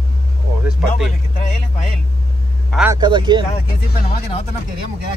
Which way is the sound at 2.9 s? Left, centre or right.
Centre.